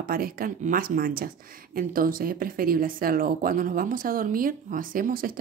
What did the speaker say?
Aparezcan más manchas. Entonces es preferible hacerlo o cuando nos vamos a dormir, nos hacemos esta.